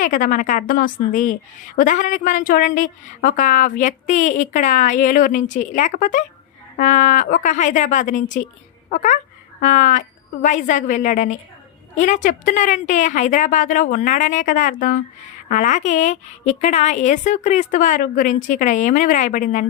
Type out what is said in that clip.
కదా మనకు అర్థమవుతుంది. ఉదాహరణకి మనం చూడండి, ఒక వ్యక్తి ఇక్కడ ఏలూరు నుంచి లేకపోతే ఒక హైదరాబాద్ నుంచి ఒక వైజాగ్ వెళ్ళాడని ఇలా చెప్తున్నారంటే హైదరాబాద్లో ఉన్నాడనే కదా అర్థం. అలాగే ఇక్కడ యేసుక్రీస్తు వారి గురించి ఇక్కడ ఏమని వ్రాయబడిందంటే,